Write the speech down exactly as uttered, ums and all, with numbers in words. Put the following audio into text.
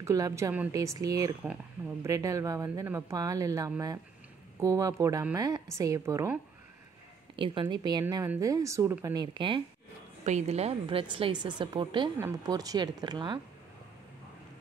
குலாப் ஜாமுன் டேஸ்ட்லேயே இருக்கும். நம்ம ப்ரெட் அல்வா வந்து நம்ம பால் இல்லாமல் கோவா போடாமல் செய்ய போகிறோம். இதுக்கு வந்து இப்போ எண்ணெய் வந்து சூடு பண்ணியிருக்கேன். இப்போ இதில் ப்ரெட் ஸ்லைசஸை போட்டு நம்ம பொரித்து எடுத்துடலாம்.